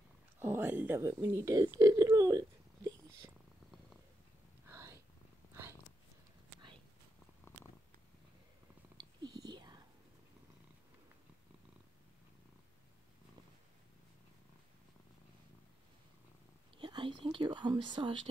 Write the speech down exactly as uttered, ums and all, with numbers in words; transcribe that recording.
Oh, I love it when he does those little things. Hi, hi, hi. Yeah. Yeah, I think you're all massaged.